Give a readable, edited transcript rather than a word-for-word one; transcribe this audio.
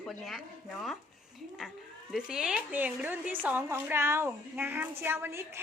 คนเนี้ยเนาะ อ่ะดูสินี่รุ่นที่สองของเรา งามเชียววันนี้。